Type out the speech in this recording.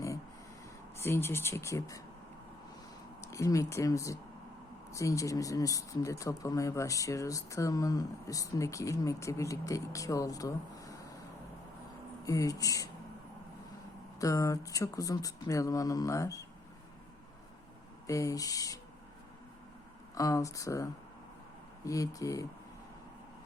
Zincir çekip ilmeklerimizi zincirimizin üstünde toplamaya başlıyoruz. Tığımın üstündeki ilmekle birlikte 2 oldu. 3, 4, çok uzun tutmayalım hanımlar. 5, 6, 7.